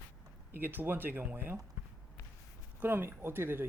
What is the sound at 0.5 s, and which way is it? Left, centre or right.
Speech, right.